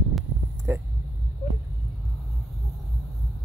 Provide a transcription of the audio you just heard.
Good.